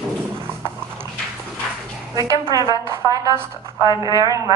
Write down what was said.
We can prevent fine dust by wearing.